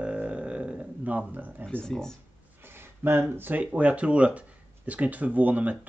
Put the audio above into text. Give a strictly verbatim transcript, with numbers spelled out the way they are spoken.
Namn ens en gång. Men, så, och jag tror att det ska inte förvåna mig ett.